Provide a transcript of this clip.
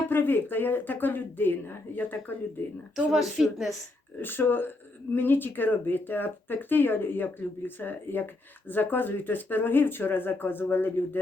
Привикла, я така людина, я така людина. То ваш фітнес. Що мені тільки робити, а пекти я як люблю, це як заказують, ось пироги вчора заказували люди.